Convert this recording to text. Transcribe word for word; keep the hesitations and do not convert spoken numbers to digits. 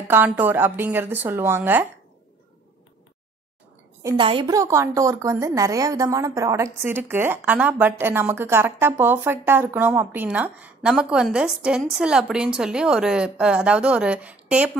Contour அப்படிங்கிறது சொல்லுவாங்க. இந்த ஐப்ரோ கான்டோருக்கு வந்து நிறைய விதமான ப்ராடக்ட்ஸ் இருக்குது. ஆனால் பட் நமக்கு கரெக்டாக பர்ஃபெக்டாக இருக்கணும் அப்படின்னா நமக்கு வந்து ஸ்டென்சில் அப்படின்னு சொல்லி ஒரு, அதாவது ஒரு டேப்.